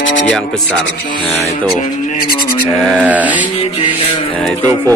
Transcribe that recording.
yang besar. Nah, itu. Nah, itu.